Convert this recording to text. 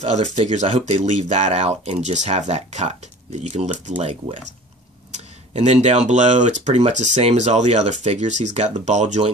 Other figures, I hope they leave that out and just have that cut that you can lift the leg with. And then down below, it's pretty much the same as all the other figures. He's got the ball joint.